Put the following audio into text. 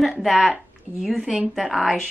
That you think that I